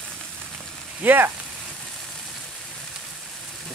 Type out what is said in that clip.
Yeah.